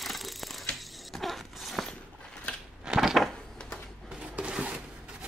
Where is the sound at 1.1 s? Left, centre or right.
Centre.